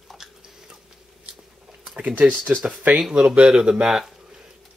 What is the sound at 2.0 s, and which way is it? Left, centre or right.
Speech, right.